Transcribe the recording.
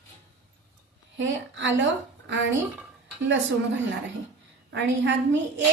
हे आलं आणि लसूण घालणार आहे आणि ह्यात मी